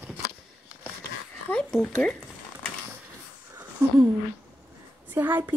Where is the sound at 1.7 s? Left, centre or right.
Centre.